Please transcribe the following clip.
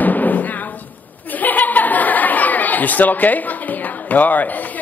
Ow. You're still okay? Yeah. All right.